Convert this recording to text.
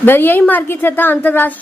દરિયાઈ માર્ગે થતા આંતરરાષ્ટ્રીય.